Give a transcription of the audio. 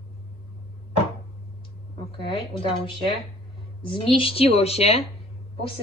Ok, udało się. Zmieściło się.